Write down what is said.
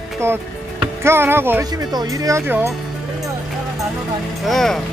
또 교환하고 열심히 또 일해야죠. 예.